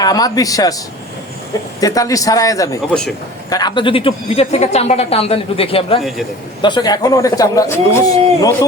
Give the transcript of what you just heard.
আমার বিশ্বাস 43 ছাড়াই যাবে। অবশ্যই। কারণ আপনি যদি একটু পিঠের থেকে চামড়াটা টান দেন একটু দেখি আমরা। এই যে দেখেন। দর্শক, এখনো অনেক চামড়া লুজ, নতুন।